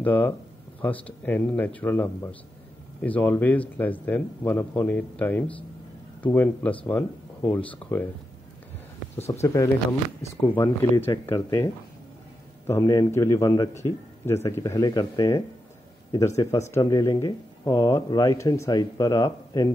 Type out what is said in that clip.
The first n natural numbers is always less than 1/8 times 2n plus 1 whole square. तो सबसे पहले हम इसको 1 के लिए चेक करते हैं। तो हमने n की वैल्यू 1 रखी, जैसा कि पहले करते हैं। इधर से फर्स्ट टर्म ले लेंगे और right hand side पर आप n।